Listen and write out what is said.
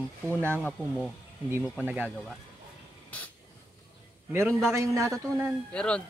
10 na ang apo mo, hindi mo pa nagagawa. Meron ba kayong natutunan? Meron.